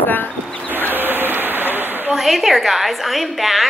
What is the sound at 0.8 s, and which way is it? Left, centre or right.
Rain on surface, right.